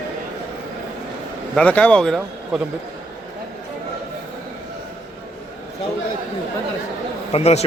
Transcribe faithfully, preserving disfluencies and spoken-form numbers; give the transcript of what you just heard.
दादा, काय भाव गेला कोथिंबीर? पंधराशे.